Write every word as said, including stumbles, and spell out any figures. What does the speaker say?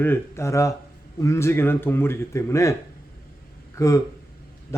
따라 움직이는 동물이기 때문에 그.